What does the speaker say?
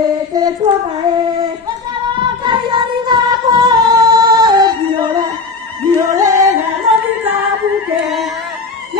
Ĩtĩtwo. Kaiori gakwa thiũre thiũrĩre no ndikabuke.